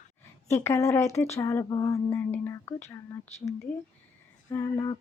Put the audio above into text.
ఈ కలర్ అయితే చాలా బాగుందండి, నాకు చాలా నచ్చింది. నాకు.